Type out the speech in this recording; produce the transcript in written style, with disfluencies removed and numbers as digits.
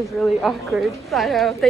It's really awkward. I know.